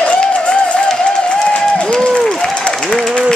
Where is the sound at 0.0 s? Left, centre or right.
Centre.